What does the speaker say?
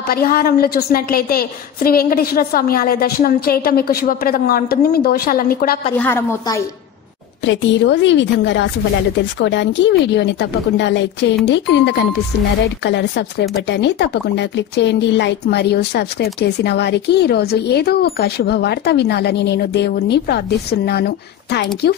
పరిహారంలో చూసినట్లయితే శ్రీ వెంకటేశ్వర స్వామి ఆలయ దర్శనం చేయటం మీకు శుభప్రదంగా ఉంటుంది. మీ దోషాలన్నీ కూడా పరిహారం అవుతాయి. ప్రతిరోజు ఈ విధంగా రాశి ఫలాలు తెలుసుకోవడానికి వీడియోని తప్పకుండా లైక్ చేయండి. క్రింద కనిపిస్తున్న red colour subscribe button ని తప్పకుండా క్లిక్ చేయండి. లైక్ మరియు సబ్స్క్రైబ్ చేసిన వారికి ఈ రోజు ఏదో ఒక శుభవార్త వినాలని నేను దేవుణ్ణి ప్రార్థిస్తున్నాను. Thank you.